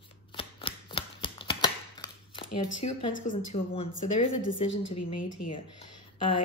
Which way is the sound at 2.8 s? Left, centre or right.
Left.